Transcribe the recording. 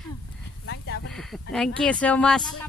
หลังจาก Thank you so much.